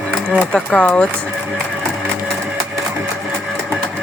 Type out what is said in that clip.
Отака от.